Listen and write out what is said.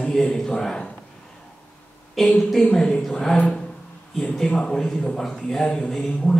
Vida electoral. El tema electoral y el tema político partidario de ninguna